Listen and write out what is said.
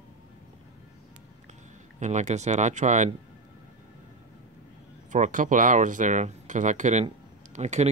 And like I said, I tried for a couple hours there because I couldn't.